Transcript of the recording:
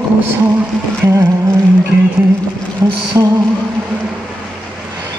고서야 알게 되었어.